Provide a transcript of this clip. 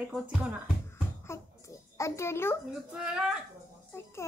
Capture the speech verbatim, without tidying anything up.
こっち来ない。こっち。踊る。映らん。